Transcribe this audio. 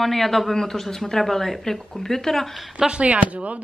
Ona i ja dobavimo to što smo trebale preko kompjutera. Došla je i Anđela ovde.